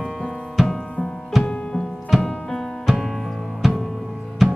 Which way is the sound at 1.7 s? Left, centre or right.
Centre.